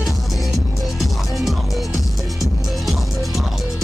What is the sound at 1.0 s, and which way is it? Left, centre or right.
Music, centre.